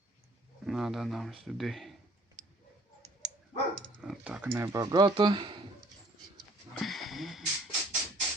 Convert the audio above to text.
Надо нам сюди. Так, небагато.